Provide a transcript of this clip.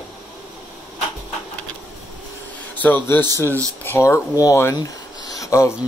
So this is part one of